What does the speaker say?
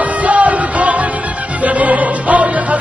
سر کن.